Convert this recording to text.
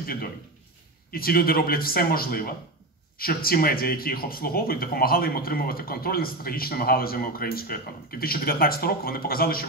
Відомі. І ці люди роблять все можливе, щоб ці медіа, які їх обслуговують, допомагали їм отримувати контроль над стратегічними галузями української економіки. 2019 року вони показали, що